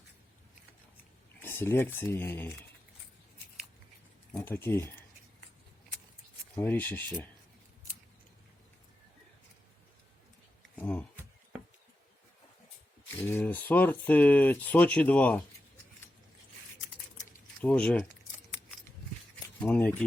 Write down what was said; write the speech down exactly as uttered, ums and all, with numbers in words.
Селекції. Отакий горішище. О. Е, Сорт е, Сочі два. Тоже он який.